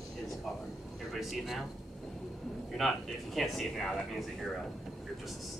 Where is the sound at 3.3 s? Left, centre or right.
Centre.